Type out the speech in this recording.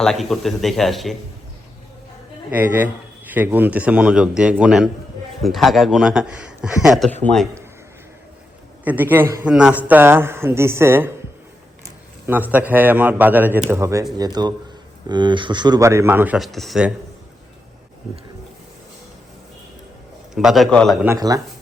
খালা কি করতেছে দেখে আসি। এই যে সে গুনতেছে, মনোযোগ দিয়ে গুনেন, ঢাকা গুনা এত সময়। এদিকে নাস্তা দিছে, নাস্তা খায় আমার বাজারে যেতে হবে, যেহেতু শ্বশুর বাড়ির মানুষ আসতেছে, বাজার করা লাগবে না খালা?